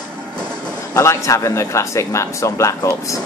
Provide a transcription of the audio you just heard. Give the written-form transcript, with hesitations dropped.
I liked having the classic maps on Black Ops.